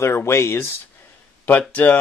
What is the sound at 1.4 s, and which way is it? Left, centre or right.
Speech, left.